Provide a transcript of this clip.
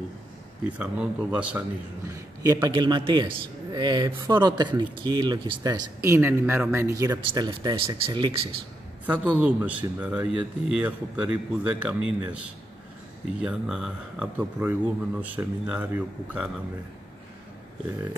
πιθανόν το βασανίζουν. Οι επαγγελματίες, φοροτεχνικοί, λογιστές, είναι ενημερωμένοι γύρω από τις τελευταίες εξελίξεις; Θα το δούμε σήμερα, γιατί έχω περίπου 10 μήνες από το προηγούμενο σεμινάριο που κάναμε.